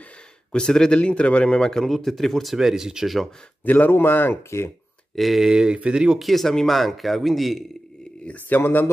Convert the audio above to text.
Queste tre dell'Inter pare mi mancano tutte e tre, forse Perisic c'ho. Della Roma anche. Federico Chiesa mi manca, quindi stiamo andando.